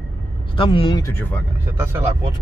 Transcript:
Você tá muito devagar. Você tá, sei lá, quantos